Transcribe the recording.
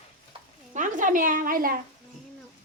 வாங்க சாமியா வாயில.